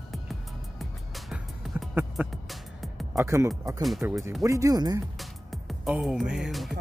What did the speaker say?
I'll come up there with you. What are you doing, man? Oh man, look at